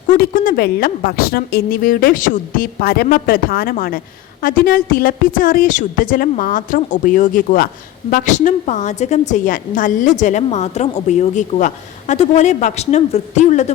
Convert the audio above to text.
കുടിക്കുന്ന വെള്ളം, ഭക്ഷണം എന്നിവയുടെ ശുദ്ധി പരമപ്രധാനമാണ്. അതിനാൽ തിളപ്പിച്ചാറിയ ശുദ്ധജലം മാത്രം ഉപയോഗിക്കുക. ഭക്ഷണം പാചകം ചെയ്യാൻ നല്ല ജലം മാത്രം ഉപയോഗിക്കുക. അതുപോലെ ഭക്ഷണം വൃത്തിയുള്ളതും.